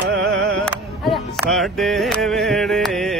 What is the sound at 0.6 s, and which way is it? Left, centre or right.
Music, centre.